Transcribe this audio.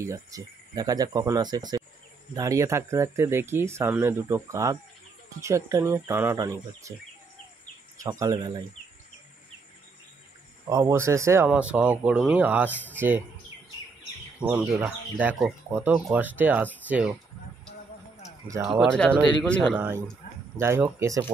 যাচ্ছে, দেখা যাক কখন আসে। দাঁড়িয়ে থাকতে থাকতে দেখি সামনে দুটো কাক কিছু একটা নিয়ে টানাটানি করছে সকালবেলায়। অবশেষে আমার সহকর্মী আসছে। বন্ধুরা দেখো কত কষ্টে আসছে ও, যাওয়ার যেন ইচ্ছা নাই। যাই হোক এসে।